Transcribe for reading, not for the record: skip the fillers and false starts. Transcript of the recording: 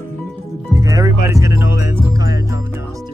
Everybody's gonna know that it's Micaiah dropping down.